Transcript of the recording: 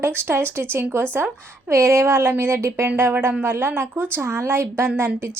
Style stitching కోసం వేరే వాళ్ళ మీద డిపెండ్ అవ్వడం వల్ల నాకు చాలా ఇబ్బంది అనిపించింది.